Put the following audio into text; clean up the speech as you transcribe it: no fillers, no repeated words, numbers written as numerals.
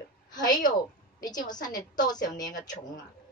還有，你知我身裏多少年嘅蟲啊？